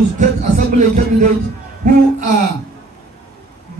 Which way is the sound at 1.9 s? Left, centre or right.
Right.